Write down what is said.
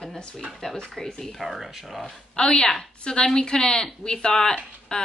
This week, that was crazy. Power got shut off. Oh yeah, so then we couldn't, we thought